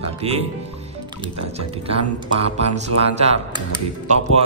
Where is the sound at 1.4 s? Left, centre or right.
Centre.